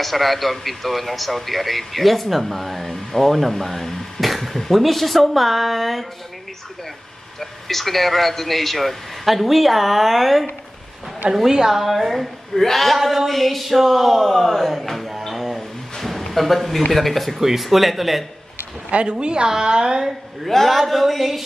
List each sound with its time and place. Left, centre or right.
0.0 s speech: centre
7.3 s speech: centre
11.4 s speech: centre
11.7 s speech: centre
12.5 s speech: centre
15.2 s a sound: centre
16.3 s speech: centre
17.4 s speech: centre
18.9 s a woman's voice: right
20.4 s speech: centre